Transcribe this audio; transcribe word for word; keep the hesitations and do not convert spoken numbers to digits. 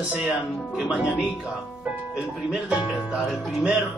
Sean ke mañanika, el primer despertar, el primer.